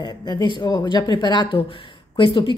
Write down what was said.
Adesso ho già preparato questo piccolo.